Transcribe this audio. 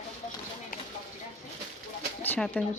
সাথে।